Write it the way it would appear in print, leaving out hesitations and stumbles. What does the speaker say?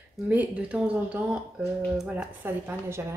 Mais de temps en temps, voilà, ça dépanne. J'avais